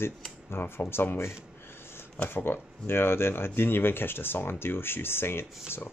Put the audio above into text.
It from somewhere. I forgot. Yeah, then I didn't even catch the song until she sang it. So.